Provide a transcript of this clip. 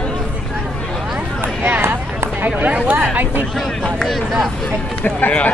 Yeah. I think. Yeah.